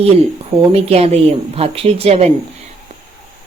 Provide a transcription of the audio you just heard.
ഹോമിക്കാതെയും ഭക്ഷിച്ചവൻ.